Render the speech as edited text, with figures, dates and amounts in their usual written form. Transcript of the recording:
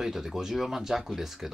8で54万弱ですけど。